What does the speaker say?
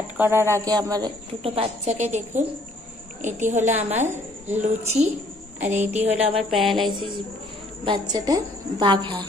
করার আগে আমার দুটো বাচ্চাকে দেখুন। এটি হলো আমার লুচি আর এটি হলো আমার প্যারালাইসিস বাচ্চাটা বাঘা।